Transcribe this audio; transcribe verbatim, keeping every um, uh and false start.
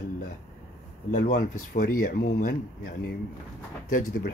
الألوان الفسفورية عموما يعني تجذب.